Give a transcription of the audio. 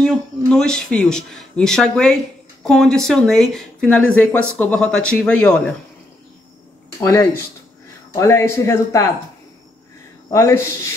Nos fios. Enxaguei, condicionei, finalizei com a escova rotativa e olha. Olha isto. Olha este resultado. Olha.